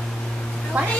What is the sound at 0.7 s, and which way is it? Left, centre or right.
Speech, right.